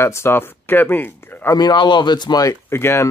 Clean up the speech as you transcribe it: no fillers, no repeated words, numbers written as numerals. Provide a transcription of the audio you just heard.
That stuff. Get me. I mean, I love It's Mite. Again,